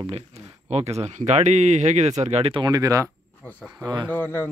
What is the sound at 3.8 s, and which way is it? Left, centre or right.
Speech, right.